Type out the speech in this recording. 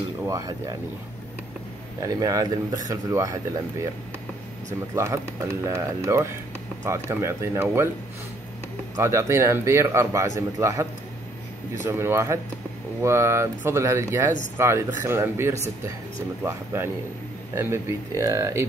واحد، يعني ما يعادل مدخل في الواحد الأمبير. زي ما تلاحظ اللوح قاعد كم يعطينا أول، قاعد يعطينا أمبير 4 زي ما تلاحظ، جزء من واحد. وبفضل هذا الجهاز قاعد يدخل الأمبير 6 زي ما تلاحظ، يعني MPP.